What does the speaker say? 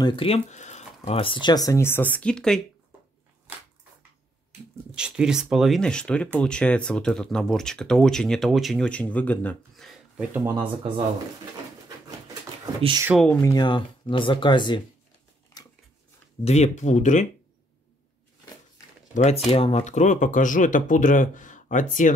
Крем. А сейчас они со скидкой. 4,5, что ли, получается вот этот наборчик. Это очень-очень-очень выгодно. Поэтому она заказала. Еще у меня на заказе две пудры. Давайте я вам открою, покажу. Это пудра оттенок.